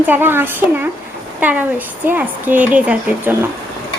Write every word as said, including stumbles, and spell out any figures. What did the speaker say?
যারা আসে না তারাও এসেছে আজকে রেজাল্টের জন্য।